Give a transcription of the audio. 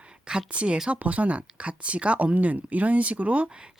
가치에서 벗어난, 가치가 없는 이런 식으로.